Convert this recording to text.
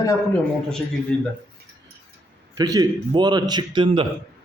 Yapılıyor montaja girdiğinde. Peki bu araç çıktığında